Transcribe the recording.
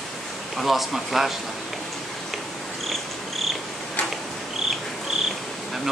I lost my flashlight. I have no